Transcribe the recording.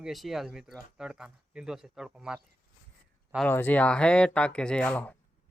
કે શિયાળ મિત્રો, તડકાના લીધો છે તડકો માથે. હાલો, જે આ હે ટાકે છે, હાલો.